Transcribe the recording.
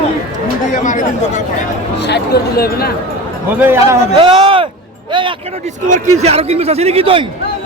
60 করে দিলে হবে না? হবে, হবে। এই একটা ডিসকভার কিনছি, আরো কিনবে চাচ্ছি নাকি তুই?